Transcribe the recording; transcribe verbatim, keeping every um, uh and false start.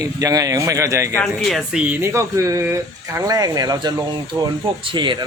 ยังไงยังไม่เข้าใจ การเกลี่ยสีนี่ก็คือครั้งแรกเนี่ยเราจะลงโทนพวกเฉด